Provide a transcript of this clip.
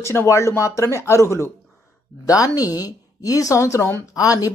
వచ్చిన వాళ్ళు మాత్రమే అర్హులు. దాన్ని ఈ సంవత్సరం ఆ.